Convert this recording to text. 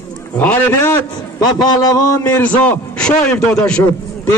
Ғолибият ба паҳлавон Мирзо Шоев дода шуд.